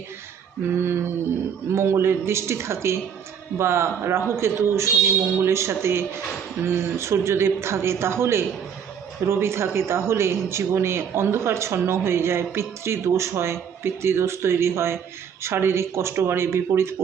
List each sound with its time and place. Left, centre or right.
0.8 s speech: right